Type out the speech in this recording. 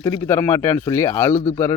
திருப்பி தரமாட்டேன்னு சொல்லி அழுது.